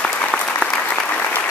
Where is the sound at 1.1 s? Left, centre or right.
Left.